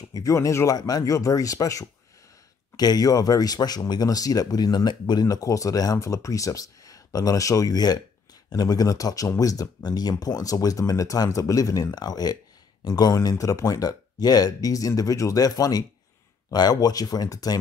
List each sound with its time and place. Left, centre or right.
0.1 s speech: left
0.7 s speech: left
5.2 s speech: left
9.8 s speech: left